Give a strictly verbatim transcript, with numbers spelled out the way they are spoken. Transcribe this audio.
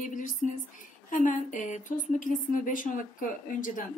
Yiyebilirsiniz. Hemen e, tost makinesini beş on dakika önceden